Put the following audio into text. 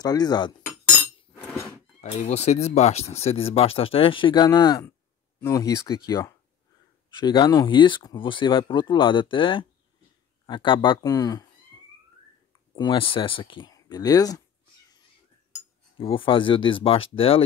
Neutralizado. Aí você desbasta. Você desbasta até chegar no risco aqui, ó. Chegar no risco, você vai pro outro lado até acabar com o excesso aqui, beleza? Eu vou fazer o desbaste dela.